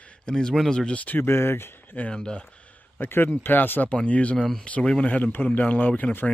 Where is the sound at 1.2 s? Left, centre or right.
Left.